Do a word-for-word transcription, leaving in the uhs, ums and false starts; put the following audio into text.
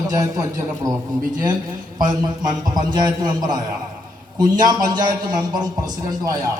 പഞ്ചായത്തും അഞ്ച് കൊല്ലം ബ്ലോക്കും. വിജയൻ പ- പഞ്ചായത്ത് മെമ്പറായ ആളാണ്. കുഞ്ഞാൻ പഞ്ചായത്ത് മെമ്പറും പ്രസിഡന്റുമായ ആളാണ്.